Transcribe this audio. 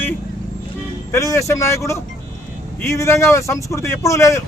తెలుగుదేశం నాయకుడు ఈ విధంగా సంస్కృతి ఎప్పుడూ లేదు.